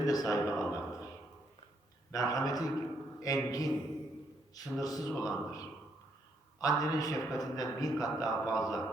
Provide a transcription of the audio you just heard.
De sahibi Allah'tır. Merhameti engin, sınırsız olandır. Annenin şefkatinden 1000 kat daha fazla.